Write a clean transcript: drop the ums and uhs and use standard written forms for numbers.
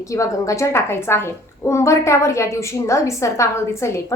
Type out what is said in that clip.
किंवा गंगाजल टाकायचं आहे. उंबरट्यावर या दिवशी न विसरता हळदीचं लेपन.